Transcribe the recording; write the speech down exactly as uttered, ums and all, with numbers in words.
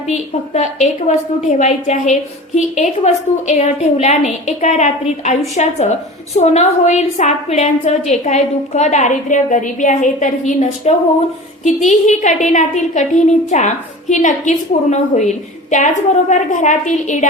फक्त एक वस्तू ठेवायची आहे. ही एक वस्तू ठेवल्याने एका रात्रीत आयुष्याचं सोनं होईल. सात पिढ्यांचं जे काय दुःख, दारिद्र्य, गरिबी आहे तर ही नष्ट होऊन कितीही कठीणातील कठीण इच्छा ही नक्कीच पूर्ण होईल. त्याचबरोबर घरातील इडा.